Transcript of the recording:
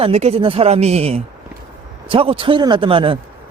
안 느껴지는 사람이 자고 쳐 일어나더만은.